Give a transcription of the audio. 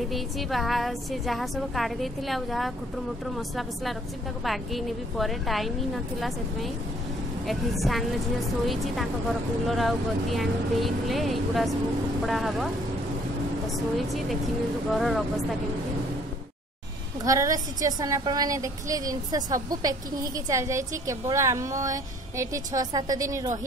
ଦେଇଛି। ସେ ଯାହା ସବୁ କାଢ଼ି ଦେଇଥିଲେ ଆଉ ଯାହା ଖୁଟୁରୁ ମୁଟୁରୁ ମସଲା ଫସଲା ରଖିଛି, ତାକୁ ବାଗେଇ ନେବି ପରେ, ଟାଇମ୍ ହିଁ ନଥିଲା ସେଥିପାଇଁ। ଏଠି ସାନ ଝିଅ ଶୋଇଛି, ତାଙ୍କ ଘର କୁଲର ଆଉ ଗଦି ଆଣି ଦେଇଥିଲେ, ଏଇଗୁଡ଼ା ସବୁ ଫୋପଡ଼ା ହବ। ତ ଶୋଇଛି, ଦେଖି ନିଅନ୍ତୁ ଘରର ଅବସ୍ଥା କେମିତି। ଘରର ସିଚୁଏସନ୍ ଆପଣମାନେ ଦେଖିଲେ, ଜିନିଷ ସବୁ ପ୍ୟାକିଂ ହେଇକି ଚାଲିଯାଇଛି। କେବଳ ଆମ ଏଠି 6-7 ଦିନ ରହି।